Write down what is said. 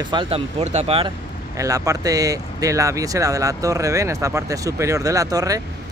Faltan portapar en la parte de la visera de la torre B, en esta parte superior de la torre.